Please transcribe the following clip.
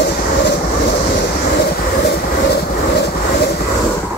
(no speech)